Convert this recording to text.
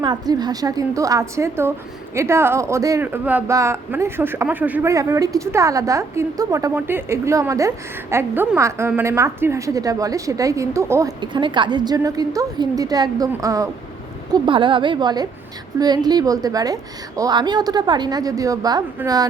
মাতৃভাষা কিন্তু আছে। তো এটা ওদের বা মানে আমার শ্বশুরবাড়ি বাপের বাড়ি কিছুটা আলাদা, কিন্তু মোটামুটি এগুলো আমাদের একদম মানে মাতৃভাষা যেটা বলে সেটাই কিন্তু ও এখানে কাজের জন্য কিন্তু হিন্দিটা একদম খুব ভালোভাবেই বলে, ফ্লুয়েন্টলি বলতে পারে। ও আমি অতটা পারি না যদিও বা।